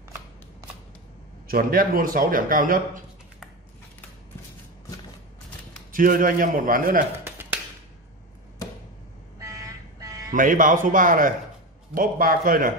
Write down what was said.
Chuẩn đét luôn, 6 điểm cao nhất. Chia cho anh em một ván nữa này. Máy báo số 3 này, bóp 3 cây này.